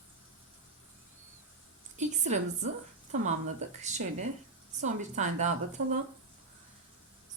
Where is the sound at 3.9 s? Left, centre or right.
Centre.